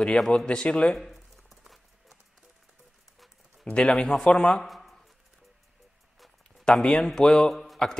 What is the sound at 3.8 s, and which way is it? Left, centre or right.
Speech, centre.